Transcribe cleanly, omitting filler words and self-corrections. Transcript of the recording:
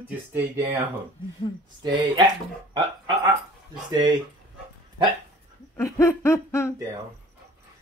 Just stay down. Stay. Stay. Down.